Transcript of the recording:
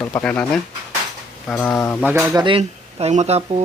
Palpakan natin para maga-aga din tayong matapos.